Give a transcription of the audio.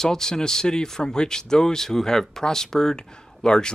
Results in a city from which those who have prospered largely.